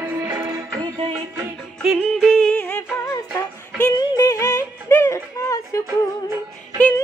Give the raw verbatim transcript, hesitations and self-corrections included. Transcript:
हृदय की हिंदी है भाषा, हिंदी है दिल का सुकून।